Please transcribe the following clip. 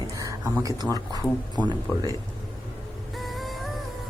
আমাকে তোমার খুব মনে পড়ে।